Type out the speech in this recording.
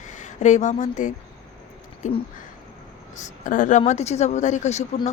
रेवा म्हणते की रमा तिची जबाबदारी कशी पूर्ण.